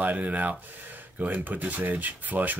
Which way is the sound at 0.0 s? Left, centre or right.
Right.